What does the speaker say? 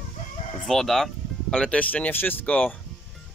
Woda, ale to jeszcze nie wszystko.